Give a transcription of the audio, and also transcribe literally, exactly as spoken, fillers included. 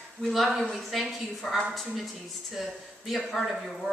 We love you and we thank you for opportunities to be a part of your world.